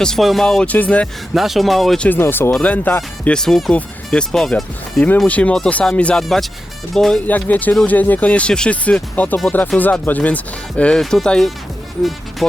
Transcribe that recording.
O swoją małą ojczyznę, naszą małą ojczyzną są Orlęta, jest Łuków, jest powiat. I my musimy o to sami zadbać, bo jak wiecie, ludzie niekoniecznie wszyscy o to potrafią zadbać, więc tutaj pod